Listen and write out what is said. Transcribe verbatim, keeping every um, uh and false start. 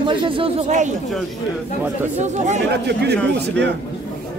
Moi, j'ai aux oreilles. J'ai aux oreilles. Mais là, tu as que les mots, c'est bien.